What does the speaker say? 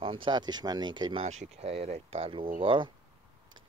Ancát, és mennénk egy másik helyre egy pár lóval.